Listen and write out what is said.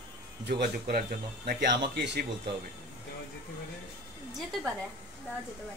যোগাযোগ করার জন্য, নাকি আমাকে এসেই বলতে হবে? দেওয়া যেতে পারে। যেতে পারে, দেওয়া যেতে পারে।